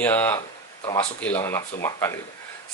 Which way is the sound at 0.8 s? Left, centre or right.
Centre.